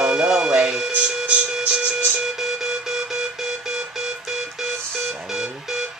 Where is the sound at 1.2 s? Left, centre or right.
Right.